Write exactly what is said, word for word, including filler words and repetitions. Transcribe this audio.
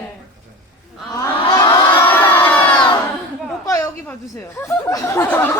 아. 오빠 여기 봐주세요.